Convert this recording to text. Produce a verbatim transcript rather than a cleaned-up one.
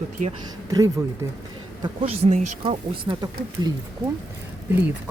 Тут є три види. Також знижка ось на таку плівку. Плівка.